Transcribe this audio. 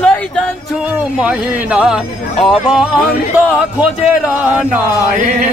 लैजान्छु महिना अब अन्त खोजेर नै।